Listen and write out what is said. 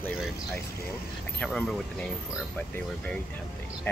Flavored ice cream. I can't remember what the names were, but they were very tempting.